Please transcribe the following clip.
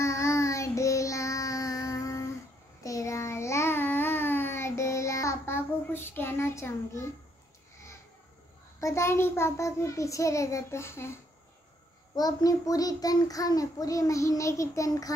लाडला तेरा लाडला। पापा को कुछ कहना चाहूँगी, पता नहीं पापा क्यों पीछे रह जाते हैं। वो अपनी पूरी तनख्वाह में, पूरे महीने की तनख्वाह।